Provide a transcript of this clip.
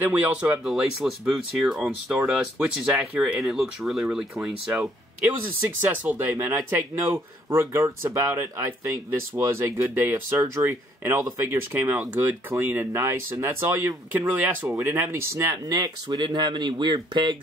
Then we also have the laceless boots here on Stardust, which is accurate, and it looks really, really clean. So it was a successful day, man. I take no regrets about it. I think this was a good day of surgery, and all the figures came out good, clean, and nice, and that's all you can really ask for. We didn't have any snap necks. We didn't have any weird pegs.